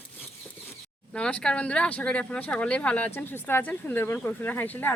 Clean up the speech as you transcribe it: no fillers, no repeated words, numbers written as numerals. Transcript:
নমস্কার বন্ধুরা, আশা করি আপনারা সকলেই ভালো আছেন, সুস্থ আছেন। সুন্দরবন কৌশলের হাইসলে।